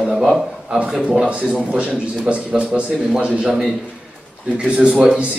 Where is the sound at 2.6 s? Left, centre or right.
Right.